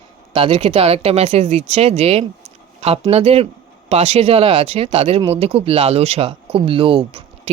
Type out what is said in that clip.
তাদের ক্ষেত্রে আরেকটা মেসেজ দিচ্ছে যে আপনাদের পাশে যারা আছে তাদের মধ্যে খুব লালসা, খুব লোভ।